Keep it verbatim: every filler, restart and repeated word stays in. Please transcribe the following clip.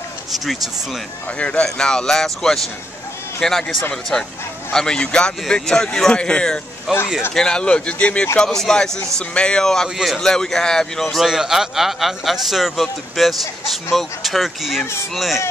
Streets of Flint. I hear that. Now, last question. Can I get some of the turkey? I mean, you got the big yeah, yeah, yeah. turkey right here. Oh, yeah. Can I look? Just give me a couple Oh, yeah. slices, some mayo. I can put Oh, yeah. some let we can have, you know what I'm saying? Brother, I, I, I, I serve up the best smoked turkey in Flint.